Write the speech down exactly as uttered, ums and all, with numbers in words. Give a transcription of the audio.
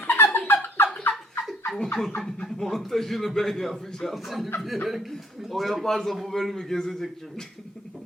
Montajını ben yapacağım. Bir yere gitmeyecek. O yaparsa bu bölümü gezecek çünkü.